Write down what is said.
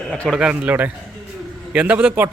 കച്ചവടക്കാരുണ്ടല്ലോ ഇവിടെ. എന്താ ഇത്?